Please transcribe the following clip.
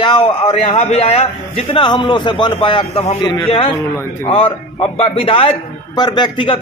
और यहाँ भी आया, जितना हम लोग से बन पाया एकदम हम लोग किए हैं। और अब विधायक पर व्यक्तिगत।